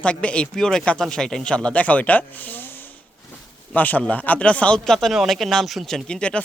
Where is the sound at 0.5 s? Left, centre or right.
Centre.